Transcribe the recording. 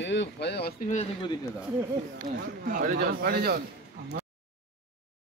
ভয়ে অস্থির হয়ে যাচ্ছে গদিটা। পানি জল, পানি জল।